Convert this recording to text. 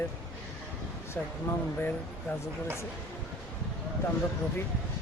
শেখ মামুন ভাইয়ের কাজও করেছে, তাণ্ডব রফিক।